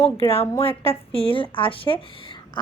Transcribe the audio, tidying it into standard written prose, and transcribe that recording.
গ্রাম্য একটা ফিল আসে।